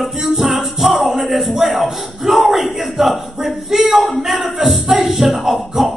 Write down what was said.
A few times, taught on it as well. Glory is the revealed manifestation of God.